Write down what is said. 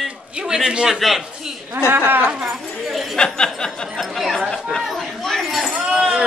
You need more guns.